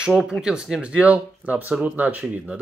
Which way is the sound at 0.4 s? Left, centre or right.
Centre.